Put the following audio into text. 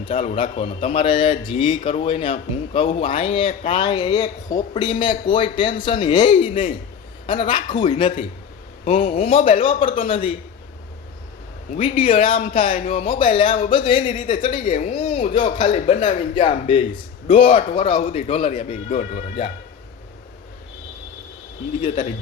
ચાલુ રાખવાનું. તમારે જી કરવું હોય ને, હું કહું અહીંયા કાંઈ એ ખોપડી મેં કોઈ ટેન્શન હે નહીં અને રાખવું નથી. હું મોબાઈલ વાપરતો નથી. વિડીયો આમ થાય ને મોબાઈલ આમ, બધું એની રીતે ચડી જાય. હું જો ખાલી બનાવીને જા આમ બેહીશ 1.5 વરસ સુધી, ઢોલરિયા બે 1.5 વરસ જા, સમજી ગયો તારી.